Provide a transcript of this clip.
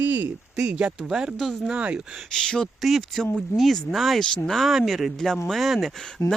Я твердо знаю, що ти в цьому дні знаєш наміри для мене.